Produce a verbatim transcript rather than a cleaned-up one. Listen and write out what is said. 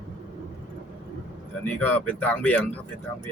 แถวนี้ก็เป็นทางเบี่ยงครับเป็นทางเบี่ยง